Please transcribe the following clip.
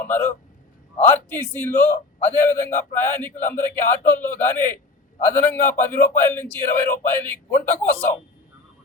ఉన్నారు. ఆర్టీసీలో అదేవిధంగా ప్రయాణికులందరికీ ఆటోల్లో కానీ అదనంగా 10 రూపాయల నుంచి 20 రూపాయలు ఈ గుంట కోసం.